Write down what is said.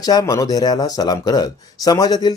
मनोधैर्याला सलाम करत समाजातील.